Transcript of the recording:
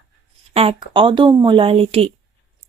এক অদম্য লয়ালিটি।